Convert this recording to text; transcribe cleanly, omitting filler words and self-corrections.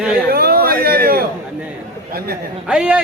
ಅಯ್ಯೋ. ಅಯ್ಯಯ್ಯೋ. ಅನ್ಯಾಯ.